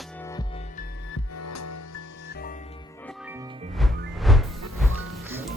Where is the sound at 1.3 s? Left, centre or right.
Left.